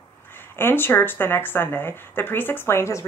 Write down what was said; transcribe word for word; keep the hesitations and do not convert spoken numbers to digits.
In church the next Sunday, the priest explained his